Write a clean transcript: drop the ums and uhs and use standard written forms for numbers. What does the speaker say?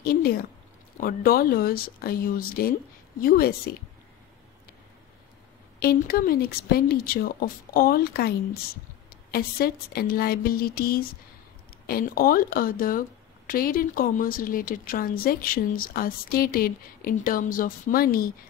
India, or dollars are used in USA. Income and expenditure of all kinds, assets and liabilities, and all other trade and commerce related transactions are stated in terms of money.